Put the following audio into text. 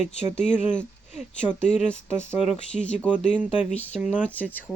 4 446 годин та 18 хвилин.